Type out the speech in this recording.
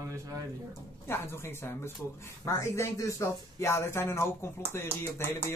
Een Israëliër. Ja, en toen ging zij hem beschuldigen. Maar ik denk dus dat, ja, er zijn een hoop complottheorieën op de hele wereld.